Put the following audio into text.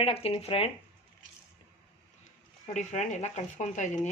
ಹಾಕ್ತೀನಿ ಫ್ರೆಂಡ್. ನೋಡಿ ಫ್ರೆಂಡ್, ಎಲ್ಲ ಕಲ್ಸ್ಕೊತಾ ಇದ್ದೀನಿ.